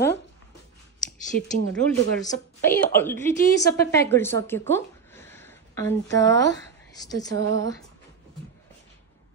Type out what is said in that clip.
सिफ्टिङहरू, लुगाहरू सबै अलरेडी सबै प्याक गरिसकेको। अन्त यस्तो छ।